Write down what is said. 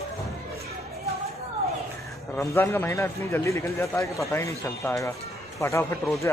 रमज़ान का महीना इतनी जल्दी निकल जाता है कि पता ही नहीं चलता है। फटाफट रोज़े।